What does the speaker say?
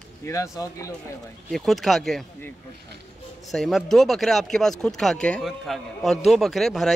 हीरा 100 kilo पे है भाई। ये खुद खा के? जी, खुद खा के। सही। मतलब दो बकरे आपके पास खुद खा के हैं खुद खा के। और दो बकरे भराई।